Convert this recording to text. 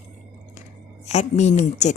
แอดมี17